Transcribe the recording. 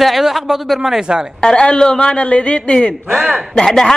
Saaciido xaq baad u birmanaysaane. Ar'allo maana laydiin dhihin. Dhexdhexaad.